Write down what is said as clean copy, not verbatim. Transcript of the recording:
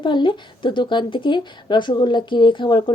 পারলে তো দোকান থেকে রসগোল্লা কিনে খাওয়ার কোনো।